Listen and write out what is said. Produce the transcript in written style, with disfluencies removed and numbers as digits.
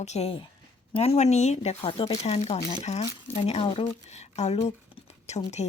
เค งั้นวันนี้เดี๋ยวขอตัวไปทานก่อนนะคะ วันนี้เอาลูกชงเท